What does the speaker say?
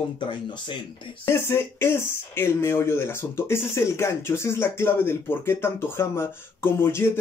Contra inocentes. Ese es el meollo del asunto, ese es el gancho, esa es la clave del por qué tanto Hama como Jet.